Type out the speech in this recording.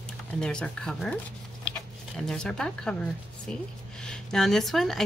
And there's our cover. And there's our back cover, see? Now in this one, I